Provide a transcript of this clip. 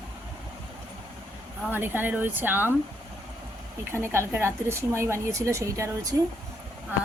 আমার এখানে রয়েছে আম, এখানে কালকে রাত্রে সিমাই বানিয়েছিল সেইটা রয়েছে।